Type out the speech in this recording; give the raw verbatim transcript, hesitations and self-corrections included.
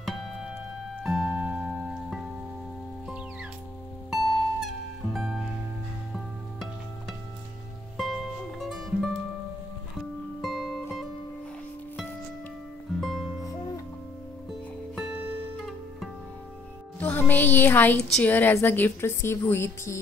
तो हमें ये high chair as a gift receive हुई थी।